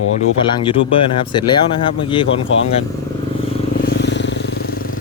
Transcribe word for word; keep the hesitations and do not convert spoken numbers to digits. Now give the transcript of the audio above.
โหดูพลังยูทูบเบอร์นะครับ เสร็จแล้วนะครับ เมื่อกี้ขนของกัน